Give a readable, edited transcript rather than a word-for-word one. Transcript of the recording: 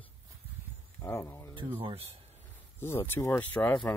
I don't know what it is. Two horse. This is a two-horse drive.